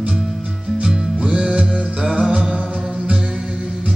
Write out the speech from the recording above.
Without me.